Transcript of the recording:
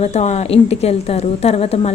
తర్వాత ఇంటికి వెళ్తారు. తర్వాత.